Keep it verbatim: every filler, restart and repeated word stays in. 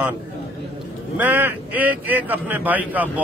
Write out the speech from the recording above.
मैं एक एक अपने भाई का।